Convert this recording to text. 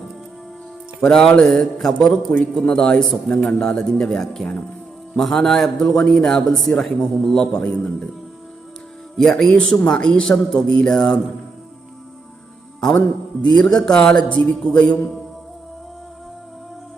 ഒരാൾ ഖബർ കുഴിക്കുന്നതായി സ്വപ്നം കണ്ടാൽ അതിന്റെ വ്യാഖ്യാനം മഹാനായ അബ്ദുൽ ഗനി നാബുൽസി റഹിമഹുമുള്ള പറയുന്നുണ്ട്, യഈഷു മഈഷൻ ത്വീല, അവൻ ദീർഘകാലം ജീവിക്കുകയും.